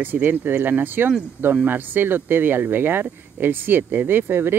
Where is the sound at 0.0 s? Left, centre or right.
Right.